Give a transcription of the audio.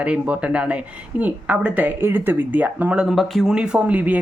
Important ആണ്. ഇനി അവിടുത്തെ എഴുത്ത് വിദ്യ, നമ്മൾ മുമ്പ് ക്യൂണിഫോം ലിപിയെ